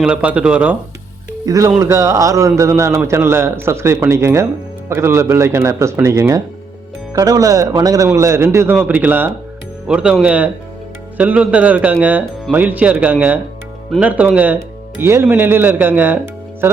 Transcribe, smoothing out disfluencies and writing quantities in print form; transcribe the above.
பார்த்துட்டு வரோம். இதில் உங்களுக்கு ஆர்வம் இருந்ததுன்னா நம்ம சேனலை சப்ஸ்கிரைப் பண்ணிக்கோங்க. பக்கத்தில் உள்ள பெல் ஐக்கானை ப்ரெஸ் பண்ணிக்கோங்க. கடவுளை வணங்குறவங்களை ரெண்டு விதமாக பிரிக்கலாம். ஒருத்தவங்க செல்வந்தராக இருக்காங்க, மகிழ்ச்சியாக இருக்காங்க. இன்னொருத்தவங்க ஏழ்மை நிலையில் இருக்காங்க.